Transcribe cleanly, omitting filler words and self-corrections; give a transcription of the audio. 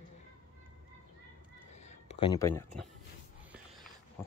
Пока непонятно. Вот.